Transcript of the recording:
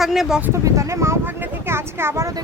ভাগ্নে বস্ত্রবিতানে মাও ভাগ্নে থেকে আজকে আবারও।